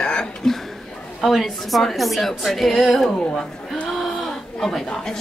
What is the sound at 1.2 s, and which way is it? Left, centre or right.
A woman's voice, centre.